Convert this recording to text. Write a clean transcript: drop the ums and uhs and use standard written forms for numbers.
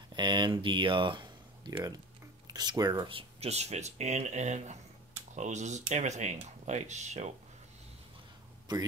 And the square just fits in and closes everything like so. Pretty.